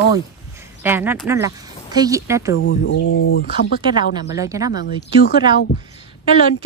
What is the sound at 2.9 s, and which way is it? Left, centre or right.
Speech, left.